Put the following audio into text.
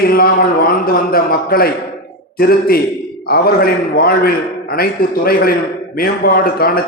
இல்லாமல் வாழ்ந்து வந்த மக்களை திருத்தி அவர்களின் வாழ்வில் அனைத்து துறைகளிலும் மேம்பாடு காண.